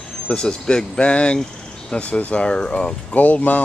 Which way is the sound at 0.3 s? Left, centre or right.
Centre.